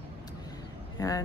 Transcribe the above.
And